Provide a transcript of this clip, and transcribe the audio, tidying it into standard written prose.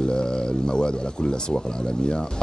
المواد وعلى كل الأسواق العالمية.